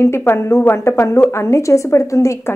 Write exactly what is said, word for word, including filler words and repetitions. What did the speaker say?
ఇంటి పనులు, వంట పనులు అన్నీ చేసి పెడుతుంది.